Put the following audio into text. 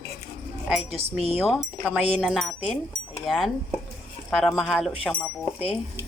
Ay, Diyos mio, kamayin na natin. Ayan, para mahalo siyang mabuti.